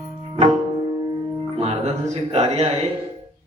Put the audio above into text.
महाराजांचं जे कार्य आहे.